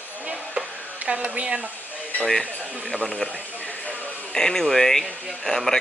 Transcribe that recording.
Iya, karena lagunya enak. Oh iya, abang denger deh. Anyway, mereka.